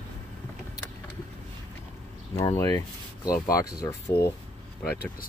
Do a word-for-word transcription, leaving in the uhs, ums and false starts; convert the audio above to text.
Normally, glove boxes are full, but I took the